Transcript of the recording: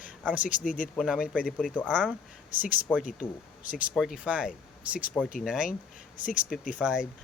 Ang 6 digit po namin, pwede po rito ang 642, 645, 649, 655,